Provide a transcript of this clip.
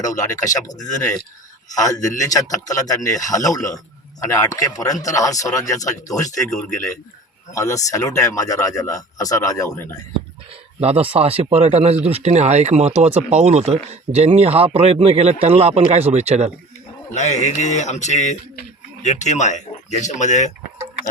घडवलं आणि कशा पद्धतीने आज दिल्लीच्या तख्ताला त्यांनी हलवलं आणि अटकेपर्यंत हा स्वराज्याचा ध्वज ते घेऊन गेले. माझा सॅल्यूट आहे माझ्या राजाला, असा राजा होणे नाही. दादा, साहसी पर्यटनाच्या दृष्टीने हा एक महत्त्वाचं पाऊल होतं. ज्यांनी हा प्रयत्न केला त्यांना आपण काय शुभेच्छा द्याल? नाही, हे जी आमची जी टीम आहे, ज्याच्यामध्ये